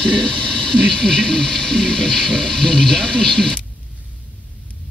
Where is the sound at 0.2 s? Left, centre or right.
Left.